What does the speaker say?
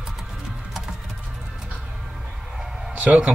So welcome.